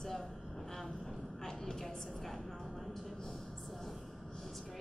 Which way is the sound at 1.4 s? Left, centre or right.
Centre.